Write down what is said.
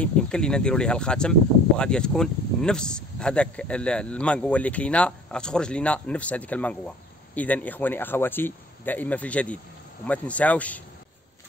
يمكن لينا نديروا ليها الخاتم وغادي تكون نفس هذاك المانغو اللي كلينا غتخرج لينا نفس هذيك المانغو. إذا اخواني اخواتي دائما في الجديد، وما تنساوش.